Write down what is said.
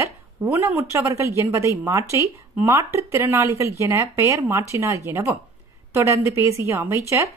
ஊனமுற்றவர்கள் என்பதை மாற்றி மாற்றுத்திறனாளிகள் என பெயர் மாற்றினார் எனவும் தொடர்ந்து பேசிய அமைச்சர்.